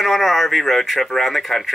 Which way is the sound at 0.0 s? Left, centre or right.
Centre.